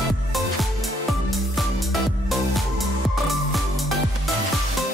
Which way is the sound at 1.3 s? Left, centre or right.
Centre.